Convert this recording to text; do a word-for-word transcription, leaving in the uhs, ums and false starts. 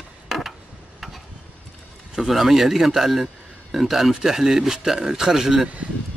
شفتوا العملية هذيك نتاع نتاع المفتاح اللي باش تخرج.